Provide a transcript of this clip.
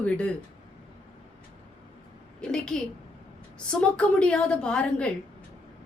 விடு. இன்றைக்கு சுமக்க முடியாத பாரங்கள்.